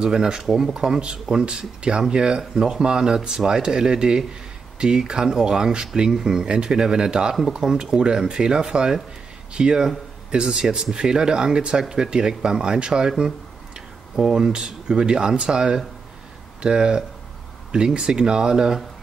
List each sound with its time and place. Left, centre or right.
0.0 s speech: centre
14.1 s speech: centre